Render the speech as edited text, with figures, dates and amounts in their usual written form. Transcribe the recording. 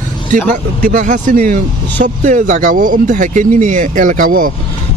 Tripura hasteni sobche jaga o omtwi hai khe nini elaka o.